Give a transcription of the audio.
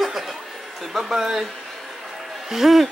Say bye-bye.